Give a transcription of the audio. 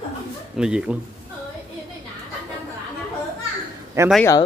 Người Việt luôn. Em thấy ở.